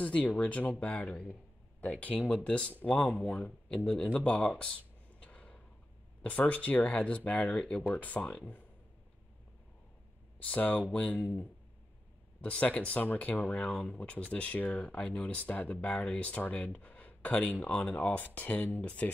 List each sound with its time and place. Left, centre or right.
0.0 s speech: left
3.3 s speech: left
5.2 s a sound: left
6.2 s speech: left
7.9 s speech: left
10.4 s speech: left